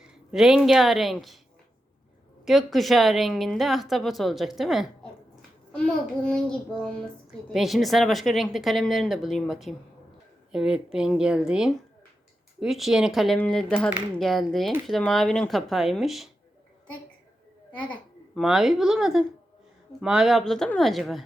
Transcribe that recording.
Rengarenk. Gökkuşağı renginde ahtapot olacak, değil mi? Evet. Ama bunun gibi olması gerekiyor. Ben şimdi sana başka renkli kalemlerini de bulayım bakayım. Evet, ben geldim. 3 yeni kalemle daha geldim. Şu da mavinin kapağıymış. Tık. Nerede? Mavi bulamadım. Mavi ablada mı acaba?